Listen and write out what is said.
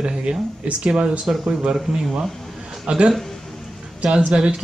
रह गया, इसके बाद उस पर कोई वर्क नहीं हुआ। अगर चार्ल्स बैबेज की।